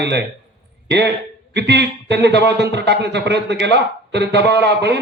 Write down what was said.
आहे. हे किती त्यांनी दबाव तंत्र टाकण्याचा प्रयत्न केला तरी दबावाला बळी.